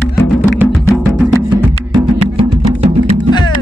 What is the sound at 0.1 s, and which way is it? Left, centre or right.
Music, centre.